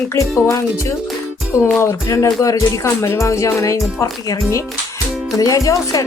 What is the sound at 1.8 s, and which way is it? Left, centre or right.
Speech, left.